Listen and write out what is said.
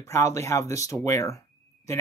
Proudly have this to wear.